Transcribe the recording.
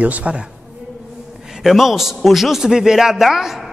Deus fará. Irmãos, o justo viverá da.